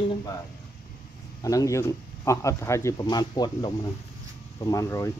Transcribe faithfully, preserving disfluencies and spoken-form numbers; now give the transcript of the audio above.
បាទ អាហ្នឹងយើងអស់ឥដ្ឋប្រហែលជាប្រមាណពាន់ដុំហ្នឹងប្រមាណមួយរយ។